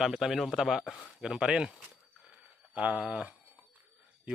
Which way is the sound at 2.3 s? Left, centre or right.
Right.